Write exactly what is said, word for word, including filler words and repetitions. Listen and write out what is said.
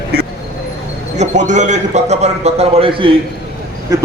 ఇక పొద్దుగా లేచి పక్క పని పక్కన పడేసి.